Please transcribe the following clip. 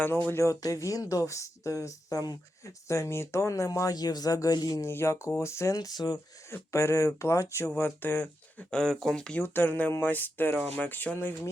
Встановлювати Windows самі, то немає взагалі ніякого сенсу переплачувати комп'ютерним майстерам. Якщо не вмієте.